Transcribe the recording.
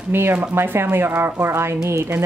me or my family or I need. And